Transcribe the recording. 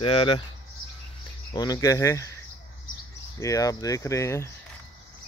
उनके है, ये आप देख रहे हैं।